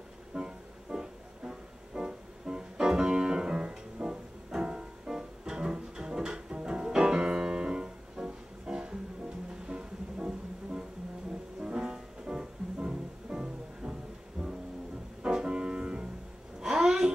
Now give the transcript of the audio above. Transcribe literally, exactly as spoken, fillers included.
I.